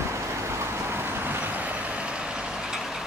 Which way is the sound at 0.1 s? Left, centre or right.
Right.